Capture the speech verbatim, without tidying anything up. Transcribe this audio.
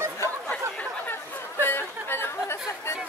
Wenn, wenn du das sagt.